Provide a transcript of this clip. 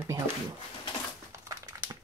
Let me help you.